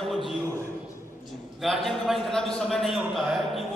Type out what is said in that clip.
वो जीरो है। गार्जियन के पास इतना भी समय नहीं होता है कि।